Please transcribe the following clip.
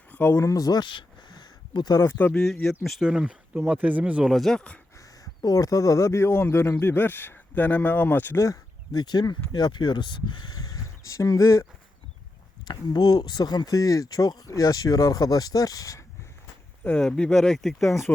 Kavunumuz var. Bu tarafta bir 70 dönüm domatesimiz olacak. Bu ortada da bir 10 dönüm biber deneme amaçlı dikim yapıyoruz. Şimdi bu sıkıntıyı çok yaşıyor arkadaşlar. Biber ektikten sonra.